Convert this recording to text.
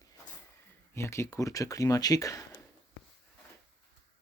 Jaki kurczę klimacik.